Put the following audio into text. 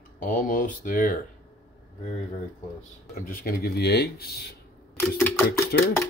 Almost there. Very, very close. I'm just going to give the eggs just a quick stir.